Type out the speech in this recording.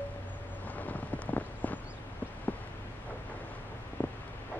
(no speech)